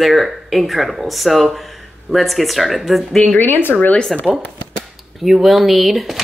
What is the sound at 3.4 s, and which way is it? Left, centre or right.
Speech, left.